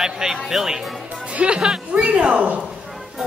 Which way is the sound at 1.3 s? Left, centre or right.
Right.